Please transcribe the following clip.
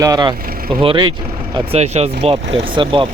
Соляра горить, а це зараз бабки, все бабки.